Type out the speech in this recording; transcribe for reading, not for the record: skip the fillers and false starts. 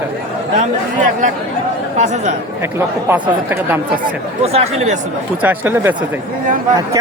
দাম 1,05,000। 1,05,000 টাকা দাম চাচ্ছেন। 85 বেশি। 85 হলে বেঁচে যায়। আর।